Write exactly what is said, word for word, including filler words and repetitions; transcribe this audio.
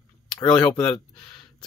Really hoping that it's